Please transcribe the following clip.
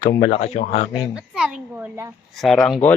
Itong malakas yung hangin. Ba't saranggola? Saranggola.